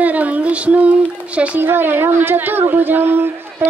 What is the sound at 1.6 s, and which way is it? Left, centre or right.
A woman's voice, right.